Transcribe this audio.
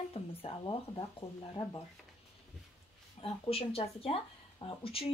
Alohida qo'llari bor. Qo'shimchasiga.